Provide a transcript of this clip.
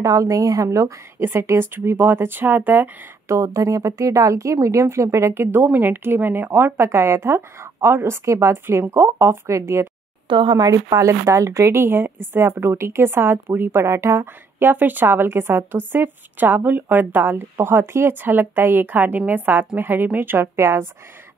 डाल देंगे हम लोग, इससे टेस्ट भी बहुत अच्छा आता है। तो धनिया पत्ती डाल के मीडियम फ्लेम पे रख के 2 मिनट के लिए मैंने और पकाया था और उसके बाद फ्लेम को ऑफ कर दिया। तो हमारी पालक दाल रेडी है। इसे आप रोटी के साथ, पूरी पराठा या फिर चावल के साथ, तो सिर्फ चावल और दाल बहुत ही अच्छा लगता है ये खाने में, साथ में हरी मिर्च और प्याज।